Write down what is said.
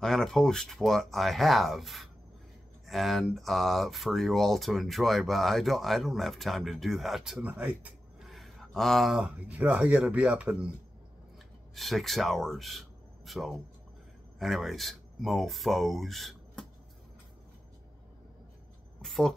I'm going to post what I have and for you all to enjoy, but I don't have time to do that tonight. You know, I got to be up in 6 hours. So, anyways, mofos. Fuck.